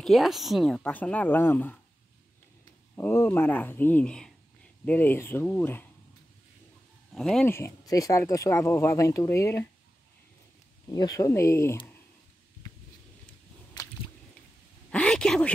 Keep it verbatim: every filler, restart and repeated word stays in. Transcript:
Aqui é assim, ó, passa na lama. Ô, maravilha. Belezura. Tá vendo, gente? Vocês falam que eu sou a vovó aventureira. E eu sou mesmo. Ai, que água.